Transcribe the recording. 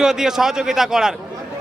দিয়ে সহযোগিতা করার।